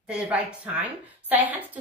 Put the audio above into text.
the right time. So I had to